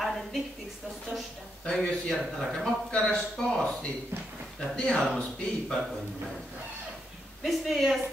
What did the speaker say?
Er det viktigste og største. Dahje jus jearrat, makkár spasi dat deháleamos biibaloainnu mielde. Hvis vi